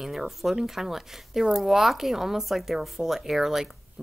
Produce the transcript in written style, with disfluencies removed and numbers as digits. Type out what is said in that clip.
They were floating kind of like, they were walking almost like they were full of air, like